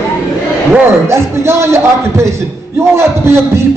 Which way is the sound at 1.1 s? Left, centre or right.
Right.